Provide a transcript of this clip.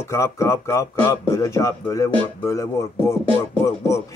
Kap kap kap kap, böyle job, böyle work, böyle work, work, work, work, work.